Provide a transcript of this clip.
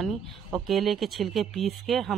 और केले के छिलके पीस के हम।